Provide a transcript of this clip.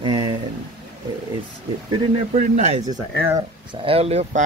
And it fit in there pretty nice. It's an Airlift.